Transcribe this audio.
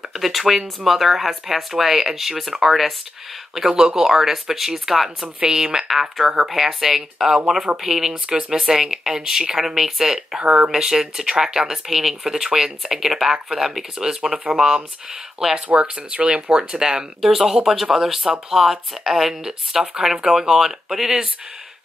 The twins' mother has passed away, and she was an artist, like a local artist, but she's gotten some fame after her passing. One of her paintings goes missing, and she kind of makes it her mission to track down this painting for the twins and get it back for them because it was one of her mom's last works and it's really important to them. There's a whole bunch of other subplots and stuff kind of going on, but it is